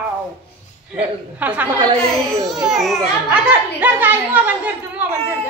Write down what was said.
धर, धर काय मोबाईल धर, मोबाईल धर.